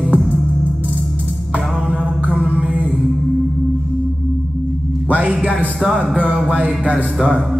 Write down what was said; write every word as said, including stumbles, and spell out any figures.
Don't ever come to me. Why you gotta start, girl? Why you gotta start?